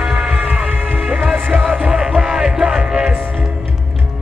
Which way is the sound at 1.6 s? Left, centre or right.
Centre.